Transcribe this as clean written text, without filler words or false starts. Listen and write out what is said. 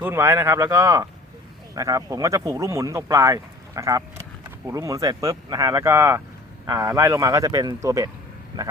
ทุ่นไว้นะครับ แล้วก็ นะครับผมก็จะผูกลูกหมุนตรงปลายนะครับ ผูกลูกหมุนเสร็จปุ๊บนะฮะแล้วก็ ไล่ลงมาก็จะเป็นตัวเบ็ดนะ